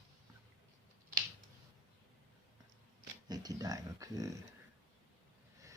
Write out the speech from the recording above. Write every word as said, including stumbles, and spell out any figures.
เลขที่ได้ก็คือ